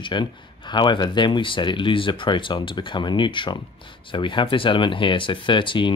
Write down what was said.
However, then we said it loses a proton to become a neutron. So we have this element here, so 13.